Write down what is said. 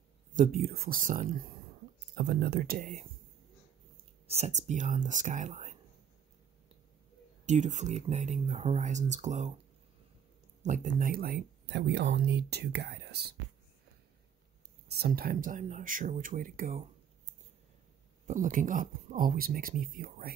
The beautiful sun of another day sets beyond the skyline, beautifully igniting the horizon's glow like the nightlight that we all need to guide us. Sometimes I'm not sure which way to go, but looking up always makes me feel right.